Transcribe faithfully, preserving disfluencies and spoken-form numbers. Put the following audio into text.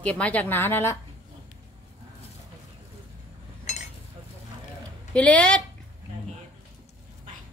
เก็บมาจากนานั่นละ พี่ฤทธิ์